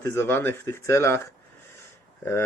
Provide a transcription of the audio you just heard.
W tych celach.